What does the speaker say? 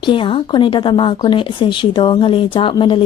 ပြင်းအား 7.7 အဆင့်ရှိသော ငလျင်ကြောင့် မန္တလေ